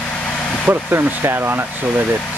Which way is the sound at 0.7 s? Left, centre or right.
Right.